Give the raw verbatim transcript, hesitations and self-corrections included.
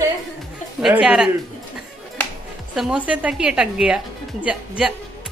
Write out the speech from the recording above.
बेचारा समोसे तक ही अटक गया। जा जा।